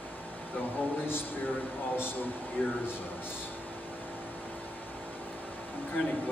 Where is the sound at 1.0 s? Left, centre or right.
Left.